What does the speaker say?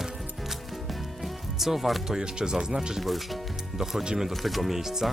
Co warto jeszcze zaznaczyć, bo już dochodzimy do tego miejsca.